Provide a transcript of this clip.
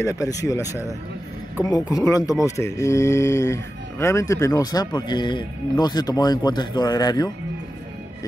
¿Qué le ha parecido la asada? ¿Cómo lo han tomado ustedes? Realmente penosa, porque no se tomó en cuenta el sector agrario.